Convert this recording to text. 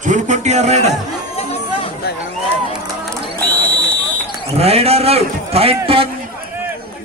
ಜೂಲ್ಕುಂಟಿಯ raider. Raider out, 0.1.